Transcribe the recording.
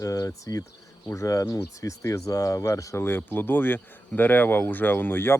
цвіт, уже, ну, цвісти завершили плодові дерева, вже воно.